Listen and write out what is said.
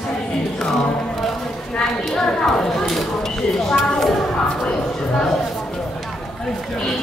选手。那第二道的是中式沙鹿黄伟哲。第